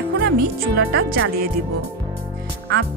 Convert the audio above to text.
এখন আমি চুলাটা জ্বালিয়ে দিব।